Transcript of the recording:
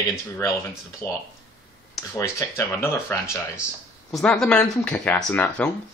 To be relevant to the plot before he's kicked out of another franchise. Was that the man from Kick-Ass in that film?